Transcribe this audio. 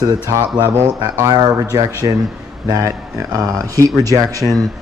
To the top level, that IR rejection, that heat rejection.